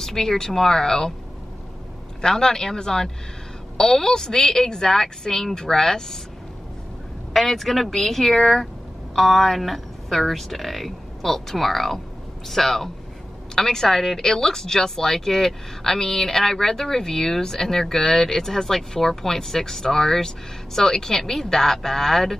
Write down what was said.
To be here tomorrow. Found on Amazon almost the exact same dress, and it's gonna be here on Thursday. Well, tomorrow. So I'm excited. It looks just like it. I mean, and I read the reviews and they're good. It has like 4.6 stars, so it can't be that bad.